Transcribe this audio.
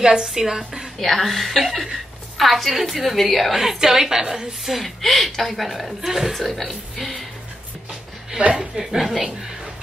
You guys will see that. Yeah. I actually didn't see the video. Don't make fun of us. Don't make fun of us, but it's really funny. What? Nothing.